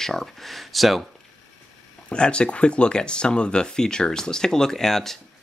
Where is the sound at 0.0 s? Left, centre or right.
Centre.